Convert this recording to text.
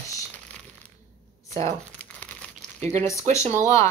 So you're going to squish them a lot.